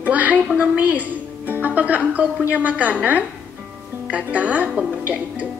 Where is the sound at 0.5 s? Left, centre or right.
Centre.